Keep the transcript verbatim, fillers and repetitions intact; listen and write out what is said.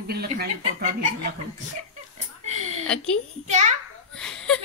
लखनाई पोटा भी लखन। अकी। त्या.